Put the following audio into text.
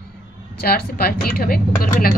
4 से 5 मिनट हमें कुकर में लगा।